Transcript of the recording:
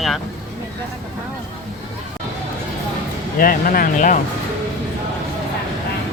หยัง ยายมานั่งนี่แล้ว